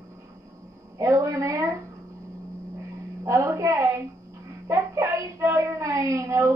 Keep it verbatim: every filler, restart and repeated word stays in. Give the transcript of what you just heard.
L M S? Okay. That's how you spell your name, L.